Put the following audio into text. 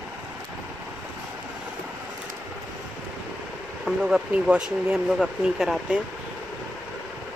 हम लोग अपनी वॉशिंग भी हम लोग अपनी कराते हैं।